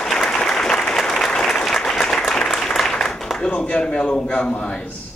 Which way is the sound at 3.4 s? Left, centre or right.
Left.